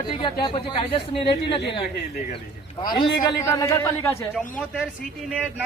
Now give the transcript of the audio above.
ગયા ત્યાં પછી કાયદેસરની રહેતી નથી. ઇલીગલી તો નગરપાલિકા છે. 74 સિટીને.